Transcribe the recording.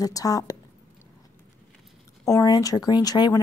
The top orange or green tray.